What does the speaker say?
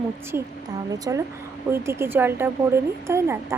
মুছছি, তাহলে চলো ওই দিকে জলটা ভরে নিই, তাই না?